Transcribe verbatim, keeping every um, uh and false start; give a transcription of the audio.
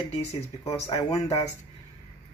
This is because I want that.